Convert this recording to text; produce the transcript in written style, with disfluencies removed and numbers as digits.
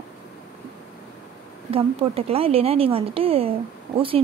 Come போட்டுக்கலாம். இல்லைன்னா நீங்கள் வந்துட்டு ஊசி.